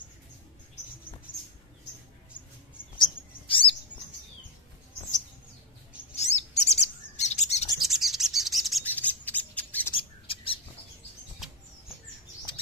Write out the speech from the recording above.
(no speech)